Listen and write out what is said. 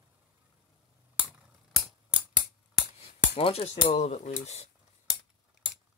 Launchers feel a little bit loose.